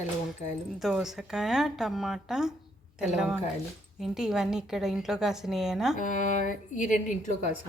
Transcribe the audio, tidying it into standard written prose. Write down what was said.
తెల్ల వంకాయలు, దోసకాయ, టమాటా, తెల్ల వంకాయలు. ఏంటి ఇవన్నీ ఇక్కడ ఇంట్లో కాసినాయేనా? ఈ రెండు ఇంట్లో కాసిన.